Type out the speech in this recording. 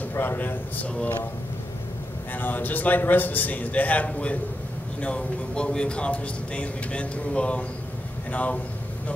Proud of that. So, and just like the rest of the seniors, they're happy with, you know, with what we accomplished, the things we've been through, and you know,